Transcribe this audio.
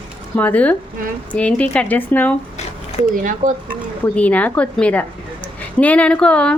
మధు, ఏంటి కట్ చేస్తున్నావు? పుదీనా కొత్తిమీర. పుదీనా కొత్తిమీర. నేను అనుకో.